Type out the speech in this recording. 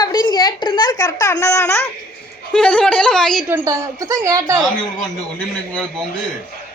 அப்படின்னு கேட்டிருந்தாரு. கரெக்டாக அன்னதானா மெதுவடையெல்லாம் வாங்கிட்டு வந்துட்டாங்க. இப்போ தான் கேட்டார். சாமி 1 மணிக்கு மேலே போக முடியாது.